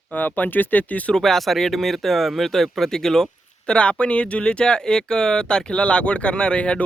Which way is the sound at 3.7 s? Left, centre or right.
Left.